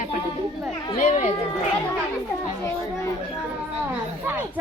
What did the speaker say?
लय वेळ आहे.